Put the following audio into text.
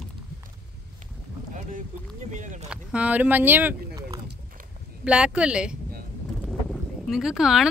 ആ ഒരു മഞ്ഞ ബ്ലാക്കും അല്ലേ? നിങ്ങക്ക് കാണുന്ന.